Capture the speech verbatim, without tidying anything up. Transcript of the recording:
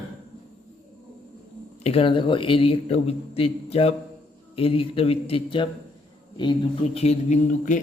এখানে দেখো, এদিকে একটা বৃত্তের চাপ, এদিকে একটা বৃত্তের চাপ, এই দুটো ছেদ বিন্দুকে।